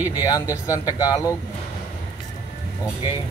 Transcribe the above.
They understand Tagalog. Okay.